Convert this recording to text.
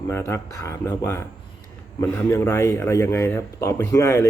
มาทักถามนะครับว่า มันทำอย่างไรอะไรยังไงนะครับ ตอบง่ายๆเลย